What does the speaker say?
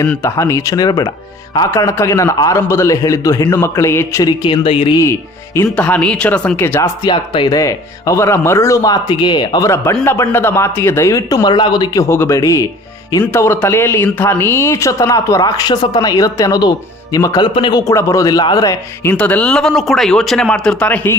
ಎಂತಹ ನೀಚನಿರಬೇಡ. ಆ ಕಾರಣಕ್ಕಾಗಿ ನಾನು ಆರಂಭದಲ್ಲೇ ಹೇಳಿದ್ದು, ಹೆಣ್ಣು ಮಕ್ಕಳೇ ಎಚ್ಚರಿಕೆಯಿಂದ ಇರಿ. ಇಂತಹ ನೀಚರ ಸಂಖ್ಯೆ ಜಾಸ್ತಿ ಆಗ್ತಾ ಇದೆ. ಅವರ ಮರಳು ಮಾತಿಗೆ, ಅವರ ಬಣ್ಣ ಬಣ್ಣದ ಮಾತಿಗೆ ದಯವಿಟ್ಟು ಮರಳಾಗೋದಕ್ಕೆ ಹೋಗಬೇಡಿ. ಇಂಥವರ ತಲೆಯಲ್ಲಿ ಇಂತಹ ನೀಚತನ ಅಥವಾ ರಾಕ್ಷಸತನ ಇರುತ್ತೆ ಅನ್ನೋದು ನಿಮ್ಮ ಕಲ್ಪನೆಗೂ ಕೂಡ ಬರೋದಿಲ್ಲ. ಆದರೆ ಇಂಥದೆಲ್ಲವನ್ನೂ ಕೂಡ ಯೋಚನೆ ಮಾಡ್ತಿರ್ತಾರೆ. ಹೀಗೆ.